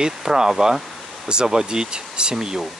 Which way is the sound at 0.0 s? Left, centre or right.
Right.